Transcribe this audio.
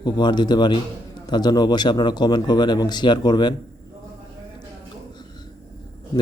উপহার দিতে পারি। তার জন্য অবশ্যই আপনারা কমেন্ট করবেন এবং শেয়ার করবেন।